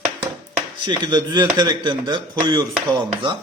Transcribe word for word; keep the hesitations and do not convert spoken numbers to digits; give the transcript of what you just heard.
Şu şekilde düzelterekten de koyuyoruz tavamıza.